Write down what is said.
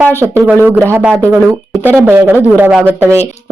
ಶತ್ರುಗಳು, ಗ್ರಹ ಬಾಧೆಗಳು, ಇತರೆ ಭಯಗಳು ದೂರವಾಗುತ್ತವೆ.